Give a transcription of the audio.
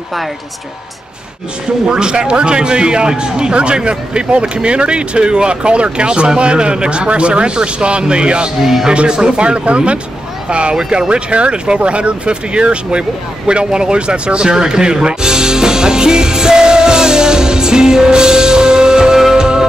Fire District. We're urging the people, the community, to call their councilman and express their interest on the issue for the fire department. We've got a rich heritage of over 150 years, and we don't want to lose that service to the community. I keep turning to you.